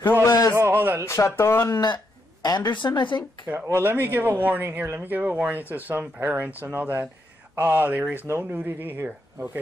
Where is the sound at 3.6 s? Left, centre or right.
Right.